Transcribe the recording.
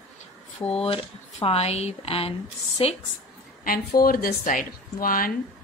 4, 5 and 6, and 4 this side. 1,